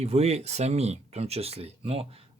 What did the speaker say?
Ви самі, в тому числі. Ну,